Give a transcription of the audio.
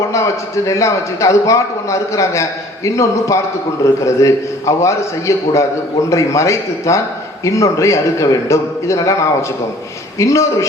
ஒன்றா வச்சுட்டு நெல்லாம் வச்சுக்கிட்டு அது பாட்டு ஒன்று அறுக்கிறாங்க, இன்னொன்று பார்த்து கொண்டிருக்கிறது. அவ்வாறு செய்யக்கூடாது. ஒன்றை மறைத்துத்தான் இன்னொன்றை அறுக்க வேண்டும். இது நல்லா நான் வச்சுக்கோங்க. இன்னொரு